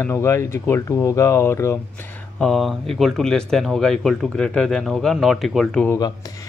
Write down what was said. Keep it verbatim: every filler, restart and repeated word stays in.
होगा, is equal to होगा और equal to less than होगा, equal to greater than होगा, not equal to होगा।